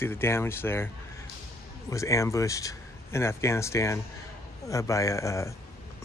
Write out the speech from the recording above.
See the damage there. Was ambushed in Afghanistan by a